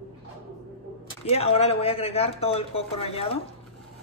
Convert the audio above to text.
Y ahora le voy a agregar todo el coco rallado.